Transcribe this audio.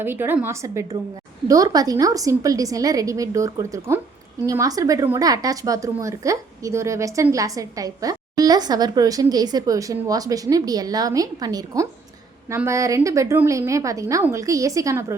வீட்டோட master பெட்ரூம்ங்க. Door பார்த்தீங்கன்னா ஒரு சிம்பிள் டிசைனில் ரெடிமேட் டோர் கொடுத்துருக்கோம். இங்கே மாஸ்டர் பெட்ரூமோட அட்டாச் பாத்ரூமும் இருக்குது. இது ஒரு western closet type. உள்ள shower provision, geyser provision, wash basin இப்படி எல்லாமே பண்ணியிருக்கோம். நம்ம ரெண்டு பெட்ரூம்லேயுமே பார்த்தீங்கன்னா உங்களுக்கு ஏசிக்கான.